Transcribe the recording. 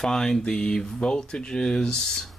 Find the voltages.